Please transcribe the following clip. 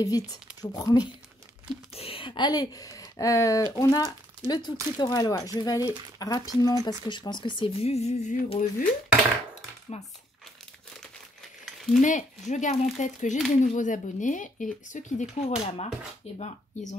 Vite, je vous promets. Allez, on a le toolkit Oraloa. Je vais aller rapidement parce que je pense que c'est vu, vu, vu, revu. Mince. Mais je garde en tête que j'ai des nouveaux abonnés et ceux qui découvrent la marque, eh ben, ils ont